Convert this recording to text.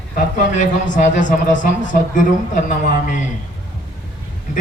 తత్వమేకం సహజ సమరసం సద్గురుం తన్నమామి. అంటే.